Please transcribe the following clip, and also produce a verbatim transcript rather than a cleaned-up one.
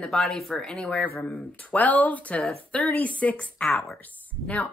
The body for anywhere from twelve to thirty-six hours. Now,